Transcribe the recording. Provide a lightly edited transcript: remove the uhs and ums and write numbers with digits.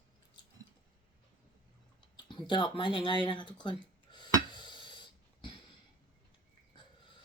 มันจะออกมาอย่างไงนะคะทุกคน